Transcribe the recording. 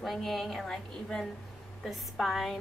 Swinging, and like even the spine.